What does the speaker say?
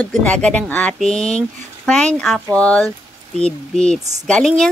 Ko na agad ang ating pineapple tidbits. Galing yan.